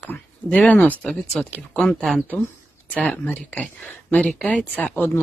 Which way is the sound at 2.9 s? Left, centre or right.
Left.